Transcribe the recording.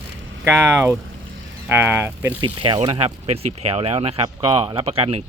9เป็น 10 แถวนะครับ เป็น 10 แถวแล้วนะครับ ก็รับประกัน 1